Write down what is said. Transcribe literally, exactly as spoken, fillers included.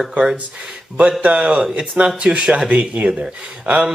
Cards, but uh, it's not too shabby either. Um,